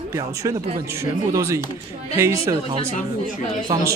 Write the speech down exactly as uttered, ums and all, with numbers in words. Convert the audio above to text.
表圈的部分全部都是以黑色陶瓷的方式。